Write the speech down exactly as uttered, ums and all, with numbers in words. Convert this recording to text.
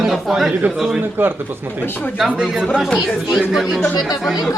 Навигационные карты посмотрите. Там, де є Є відповідь, що це велика.